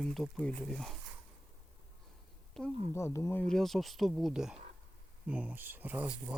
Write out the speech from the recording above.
Допилюю. Та, ну, да, думаю, резов 100 буде. Ну ось, раз, два.